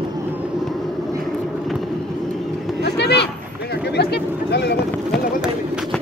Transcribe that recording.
¡Vas, Kevin! Venga, Kevin. Dale la vuelta, Kevin.